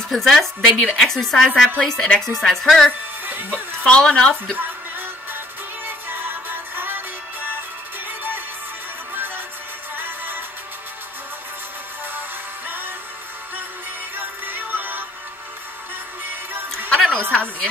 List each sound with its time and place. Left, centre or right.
0.1 s a woman's voice: centre
3.3 s speech: right
3.8 s a woman's voice: centre
4.6 s music: right
9.9 s music: right
12.6 s music: right
14.1 s music: right
17.1 s a woman's voice: centre